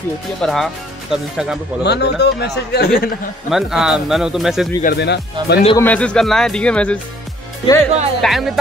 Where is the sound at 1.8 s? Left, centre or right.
Left.